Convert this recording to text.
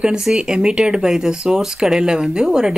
Frequency emitted by the source கடையில் வந்து ஒரு.